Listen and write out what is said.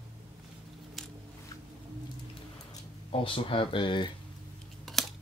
Also have a